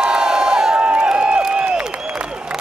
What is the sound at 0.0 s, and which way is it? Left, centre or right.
Crowd, centre.